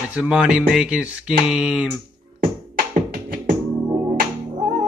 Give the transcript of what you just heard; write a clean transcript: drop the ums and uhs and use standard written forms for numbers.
It's a money-making scheme.